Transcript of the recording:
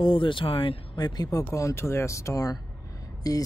All the time when people go into their store.